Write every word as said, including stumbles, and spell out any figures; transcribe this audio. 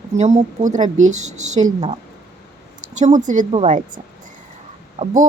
В ньому пудра більш щільна. Чому це відбувається? Бо